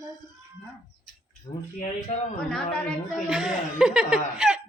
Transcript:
હોશિયારી કરો ને, મૂકી દેવાની, હા.